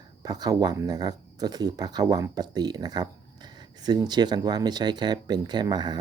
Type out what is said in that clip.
พระควัมนะครับก็คือพระควัมปตินะครับ ซึ่งเชื่อกันว่าไม่ใช่แค่เป็นแค่มหา